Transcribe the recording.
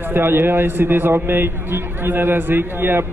Extérieur et c'est désormais Kinki Nadase qui a